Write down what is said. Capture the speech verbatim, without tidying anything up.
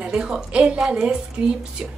Las dejo en la descripción.